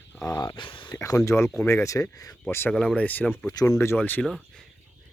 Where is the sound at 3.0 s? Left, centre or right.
Left.